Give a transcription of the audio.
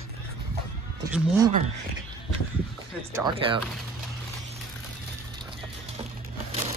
There's more. It's dark out.